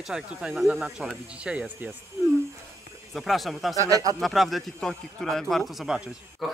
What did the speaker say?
Czarek tutaj na czole, widzicie? Jest, jest. Zapraszam, bo tam są naprawdę TikToki, które warto zobaczyć.